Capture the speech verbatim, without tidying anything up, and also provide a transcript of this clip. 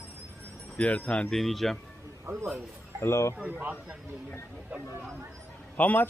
Birer tane deneyeceğim. Hello. How much?